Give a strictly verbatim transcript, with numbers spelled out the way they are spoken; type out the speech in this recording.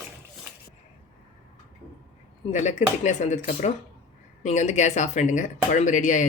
இந்த அளவுக்கு திக்னஸ் வந்ததுக்கப்புறம் நீங்கள் வந்து கேஸ் ஆஃப் பண்ணிடுங்க. குழம்பு ரெடி ஆயாச்சு.